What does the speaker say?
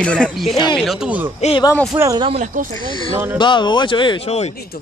La pija, pelotudo. Vamos fuera, arreglamos las cosas acá adentro. No, no. Vamos, guacho, yo voy. Listo.